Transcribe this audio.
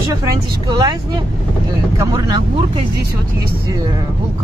Уже Франтишка Лазня, Каморная горка, здесь вот есть вулкан.